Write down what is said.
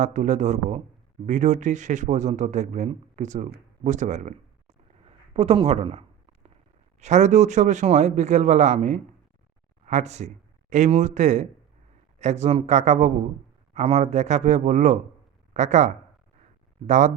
তুলে ধরব। ভিডিওটি শেষ পর্যন্ত দেখবেন, কিছু বুঝতে পারবেন। প্রথম ঘটনা, শারদীয় উৎসবের সময় বিকেলবেলা আমি হাঁটছি। এই মুহূর্তে একজন কাকাবাবু আমার দেখা পেয়ে বলল, কাকা দাওয়াত।